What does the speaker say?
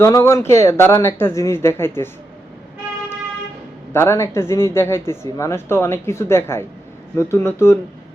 জনগণকে দাঁড়ান একটা জিনিস দেখাইতেছি, দাঁড়ান একটা জিনিস দেখাইতেছি। মানুষ তো অনেক কিছু দেখায়, নতুন নতুন।